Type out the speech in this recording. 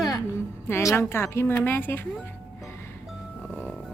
ไหนลองกราบที่มือแม่สิคะ โอ้